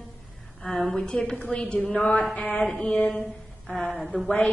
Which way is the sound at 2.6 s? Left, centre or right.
Centre.